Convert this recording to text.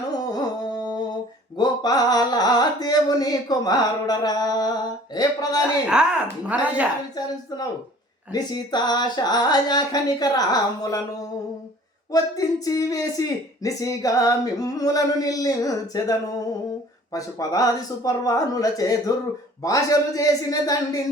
గోపాల దేవుని కుమారుడరా. ఏ ప్రధాని, మహారాజా. విచారిస్తున్నావు? నిశితాశాయ కనికరాములను వద్దించి వేసి నిశిగా మిమ్ములను నిల్లించెదను. పశుపదాది సుపర్వానుల చేదుర్ భాషలు చేసిన దండి.